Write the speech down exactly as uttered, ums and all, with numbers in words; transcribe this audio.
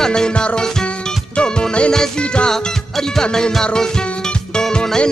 Na ina Rosi ndolo na ina sita arika na ina Rosi ndolo na ina.